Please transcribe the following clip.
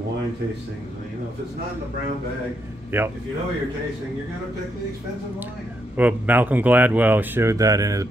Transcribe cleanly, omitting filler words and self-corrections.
Wine tastings, you know, if it's not in the brown bag, Yep. If you know what you're tasting, you're going to pick the expensive wine. Well, Malcolm Gladwell showed that in his